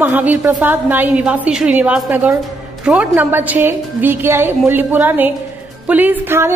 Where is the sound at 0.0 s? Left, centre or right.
Centre.